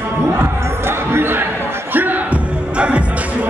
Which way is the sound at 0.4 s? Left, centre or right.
Right.